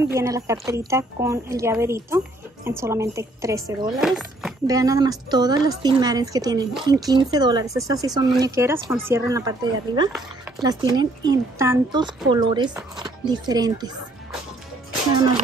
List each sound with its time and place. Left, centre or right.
0.1 s a woman's voice: centre
4.6 s a woman's voice: centre